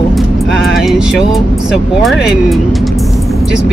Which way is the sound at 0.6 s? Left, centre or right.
Left.